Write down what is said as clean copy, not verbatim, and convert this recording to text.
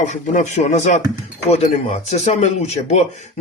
Щоб вона все, назад ходу нема. Це саме лучше, бо.